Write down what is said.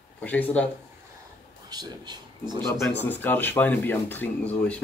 Verstehst du das? Verstehe nicht. Bruder Benson ist gerade Schweinebier am Trinken, so. Ich